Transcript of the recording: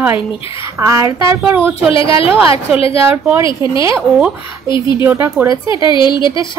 হয়নি। আর তারপর ও চলে গেল, আর চলে যাওয়ার পর এখানে ও এই ভিডিওটা করেছে। এটা রেল গেটের।